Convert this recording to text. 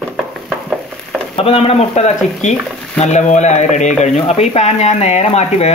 അപ്പോൾ നമ്മുടെ മുട്ട ദാ ചിക്കി നല്ലപോലെ ആയി റെഡിയായി കഴിഞ്ഞു. അപ്പോൾ ഈ പാൻ ഞാൻ നേരെ മാറ്റി വേറെ